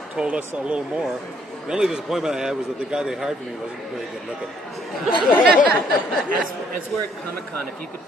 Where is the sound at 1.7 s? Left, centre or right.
Centre.